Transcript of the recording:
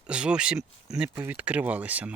Зовсім не повідкривалися.